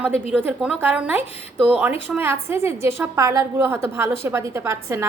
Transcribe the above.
আমাদের বিরোধের কোনো কারণ নাই। তো অনেক সময় আছে যে যেসব পার্লারগুলো হয়তো ভালো সেবা দিতে পারছে না।